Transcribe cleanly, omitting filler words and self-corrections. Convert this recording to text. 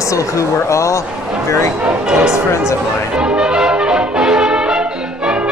Who were all very close friends of mine.